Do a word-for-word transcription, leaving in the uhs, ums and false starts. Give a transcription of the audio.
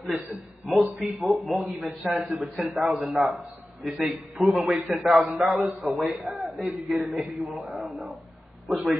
Listen, most people won't even chance it with ten thousand dollars. They say, prove and weigh ten thousand dollars away. Ah, maybe you get it, maybe you won't. I don't know. Which way?